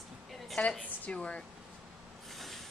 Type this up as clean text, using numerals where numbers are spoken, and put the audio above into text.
And it's Stewart.